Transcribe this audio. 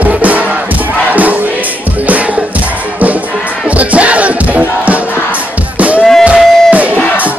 Tell him.